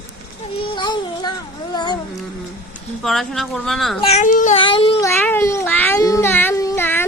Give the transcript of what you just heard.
তুমি পড়াশোনা করবা না?